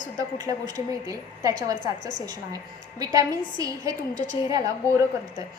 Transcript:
सुद्धा कुठल्या गोष्टी मिळतील त्याच्यावरचं आजचं सेशन आहे. विटॅमिन सी हे तुमच्या चेहऱ्याला गोरं करतं.